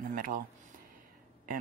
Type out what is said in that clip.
In the middle. And